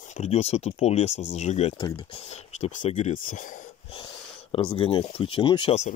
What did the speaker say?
Придется тут пол леса зажигать тогда, чтобы согреться. Разгонять тучи. Ну, сейчас.